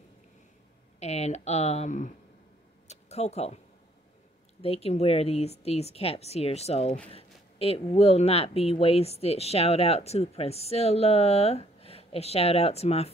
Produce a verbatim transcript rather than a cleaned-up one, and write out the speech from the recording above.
and um, Coco. They can wear these, these caps here, so it will not be wasted. Shout out to Priscilla and shout out to my